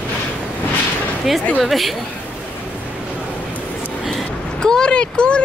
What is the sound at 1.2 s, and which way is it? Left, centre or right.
Speech, centre.